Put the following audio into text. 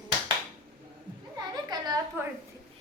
ಅದೇ ಕಲ ಪಡ್ತಿ.